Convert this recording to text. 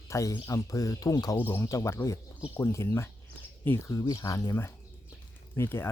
ไทยอำเภอทุ่งเขาหลวงจังหวัดร้อยเอ็ดทุกคนเห็นไหม นี่คือวิหารเห็นไหม มีแต่